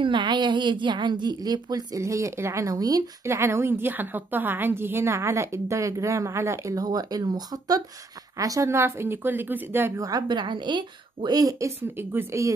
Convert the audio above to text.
معايا هي دي عندي labels اللي هي العناوين. العناوين دي هنحطها عندي هنا على ال diagram، على اللي هو المخطط، عشان نعرف ان كل جزء ده بيعبر عن إيه وإيه اسم الجزئية.